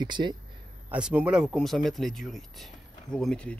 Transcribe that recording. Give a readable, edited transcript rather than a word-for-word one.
Fixé. À ce moment-là, vous commencez à mettre les durites. Vous remettez les